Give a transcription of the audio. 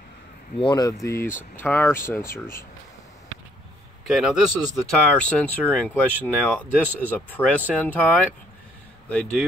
one of these tire sensors. Okay, now this is the tire sensor in question. Now this is a press-in type. They do